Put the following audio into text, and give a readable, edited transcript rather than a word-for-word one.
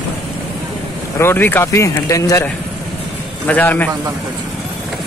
Road भी काफ़ी danger है बाजार में।